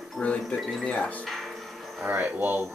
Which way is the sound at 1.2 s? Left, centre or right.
Centre.